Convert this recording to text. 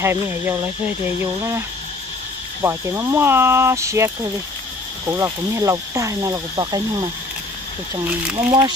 Hai mẹ vô lại về để vô nó bỏ chỉ mà mua xe cơ đi cũng là cũng như lâu tay nó là cũng bỏ cái nhưng mà cũng chẳng mua.